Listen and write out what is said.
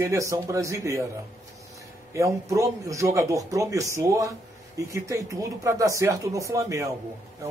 Seleção brasileira. É um jogador promissor e que tem tudo para dar certo no Flamengo. É